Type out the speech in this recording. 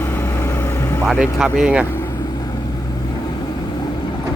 ป่าเด็ดขับเองอะ